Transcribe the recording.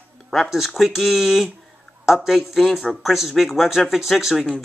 Wrap this quickie update thing for Christmas week Website 56 so we can